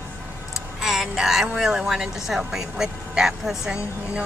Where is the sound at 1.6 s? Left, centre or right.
Centre.